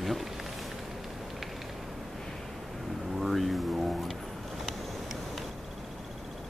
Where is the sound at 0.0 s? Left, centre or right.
Centre.